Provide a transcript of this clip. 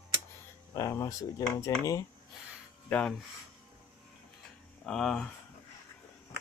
Masuk je macam ni dan.